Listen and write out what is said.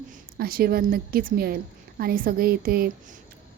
आशीर्वाद नक्कीच मिळेल. आणि सगळे इथे.